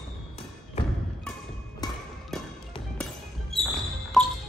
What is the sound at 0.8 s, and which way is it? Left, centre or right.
Thump, centre.